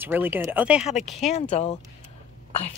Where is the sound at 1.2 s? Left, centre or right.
Left.